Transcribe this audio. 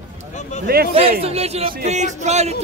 Listen. There's the religion of peace trying to.